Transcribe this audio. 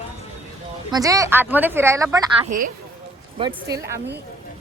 म्हणजे आतमध्ये फिरायला पण आहे, बट स्टील आम्ही.